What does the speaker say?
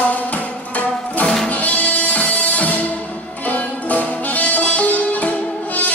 (no speech)